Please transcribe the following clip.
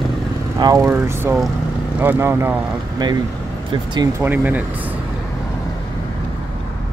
Hour or so. Oh, no, maybe 15, 20 minutes.